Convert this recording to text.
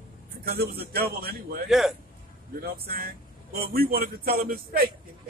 Because it was a devil anyway. Yeah. You know what I'm saying? But we wanted to tell him it's fake.